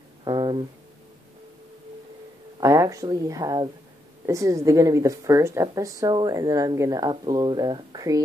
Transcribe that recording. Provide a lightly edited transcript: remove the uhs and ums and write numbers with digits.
I actually have, this is going to be the first episode, and then I'm going to upload a create.